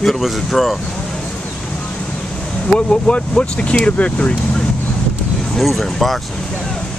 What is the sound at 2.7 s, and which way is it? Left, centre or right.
Speech, left.